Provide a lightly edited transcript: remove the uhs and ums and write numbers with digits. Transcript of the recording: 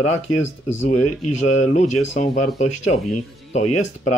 Rak jest zły i że ludzie są wartościowi. To jest prawda.